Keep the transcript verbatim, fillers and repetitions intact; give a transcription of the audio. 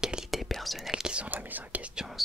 Qualités personnelles qui sont remises en question.